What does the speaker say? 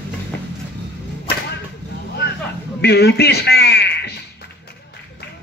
Beauty smash.